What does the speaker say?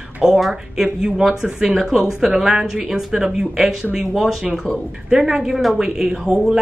Or if you want to send the clothes to the laundry instead of you actually washing clothes. They're not giving away a whole lot.